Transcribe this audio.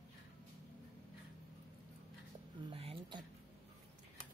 Mantap.